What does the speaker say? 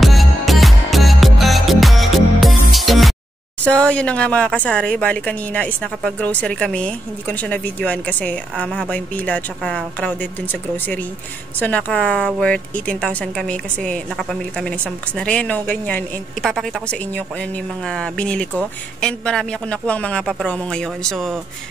So, yun na nga mga kasari. Bali kanina is nakapag-grocery kami. Hindi ko na siya na-videoan kasi mahaba yung pila tsaka crowded dun sa grocery. So, naka-worth 18,000 kami kasi nakapamili kami ng isang box na Reno, ganyan. And ipapakita ko sa inyo kung ano yung mga binili ko. And marami ako nakuhang mga papromo ngayon. So,